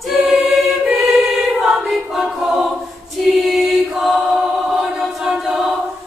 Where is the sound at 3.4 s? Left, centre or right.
Centre.